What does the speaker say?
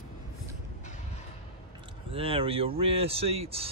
There are your rear seats.